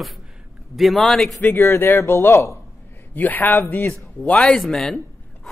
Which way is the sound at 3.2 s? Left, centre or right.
Left.